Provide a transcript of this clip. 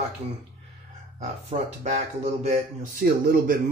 Front to back a little bit, and you'll see a little bit of